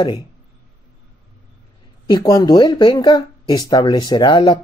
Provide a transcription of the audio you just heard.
Y cuando Él venga, establecerá la